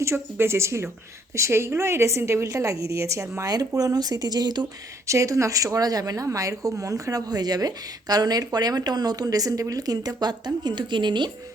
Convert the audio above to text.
কিছু বেঁচে ছিল, তো সেইগুলো এই ড্রেসিং টেবিলটা লাগিয়ে দিয়েছি। আর মায়ের পুরনো স্মৃতি যেহেতু, সেহেতু নষ্ট করা যাবে না, মায়ের খুব মন খারাপ হয়ে যাবে। কারণ এরপরে আমি একটা নতুন ড্রেসিং টেবিল কিনতে পারতাম, কিন্তু কিনিনি।